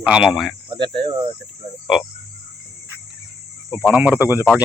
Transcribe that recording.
ஆமாமாங்க. 18 கட்டிக்கலாங்க. ஓ, இப்போ பனை மரத்தை கொஞ்சம் பார்க்கலாம்.